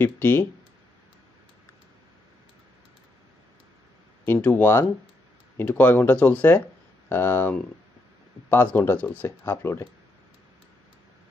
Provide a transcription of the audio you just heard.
50 into 1 into কয় ঘন্টা চলছে, 5 ঘন্টা চলছে হাফ লোডে।